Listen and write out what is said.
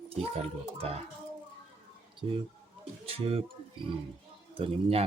วิธีการลวกตา ชึบ ชึบ ตัวนี้มันยาง